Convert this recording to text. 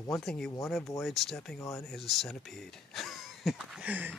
One thing you want to avoid stepping on is a centipede.